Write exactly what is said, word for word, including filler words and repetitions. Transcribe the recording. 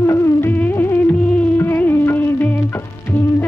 நீ எல்லிகேல். இந்த.